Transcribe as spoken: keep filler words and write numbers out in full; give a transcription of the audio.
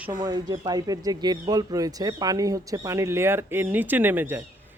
সময় এই যে পাইপের যে গেট বল্ব রয়েছে, পানি হচ্ছে পানির লেয়ার এর নিচে নেমে যায়।